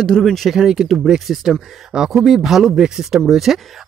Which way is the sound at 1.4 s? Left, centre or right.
Centre.